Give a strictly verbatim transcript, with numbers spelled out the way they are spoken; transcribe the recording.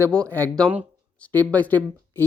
দেবো একদম step by step. এই।